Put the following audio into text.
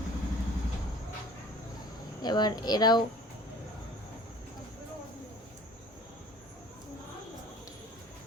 এবার এরাও।